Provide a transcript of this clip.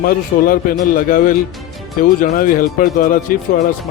તમારું solar panel લગાવેલ તેવું જણાવી હેલ્પર દ્વારા ચિપ્સવાળા.